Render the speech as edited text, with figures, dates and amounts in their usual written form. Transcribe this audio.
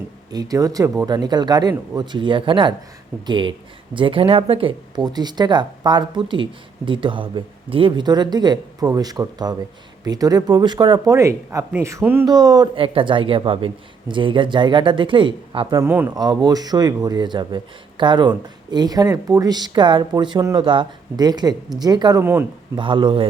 এইটা হচ্ছে botanical garden ও চিড়িয়াখানার গেট, যেখানে আপনাকে 25 টাকা পার প্রতি দিতে হবে, দিয়ে ভিতরের দিকে প্রবেশ করতে হবে। ভিতরে প্রবেশ করার পরেই আপনি সুন্দর একটা জায়গা পাবেন, যেই জায়গাটা দেখলেই আপনার মন অবশ্যই ভরে যাবে, কারণ এইখানের পরিষ্কার পরিচ্ছন্নতা দেখলে যে কারো মন ভালো হয়ে।